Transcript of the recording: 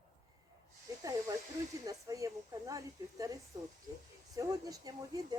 Вітаю вас, друзі, на своєму каналі Півтори сотки. В сьогоднішньому відео